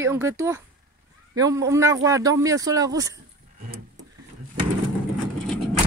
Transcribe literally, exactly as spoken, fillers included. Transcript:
Oncle toi. Mais on, on a droit à dormir sur la route.